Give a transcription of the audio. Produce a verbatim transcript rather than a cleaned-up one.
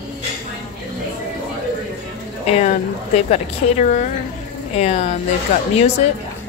And they've got a caterer, and they've got music.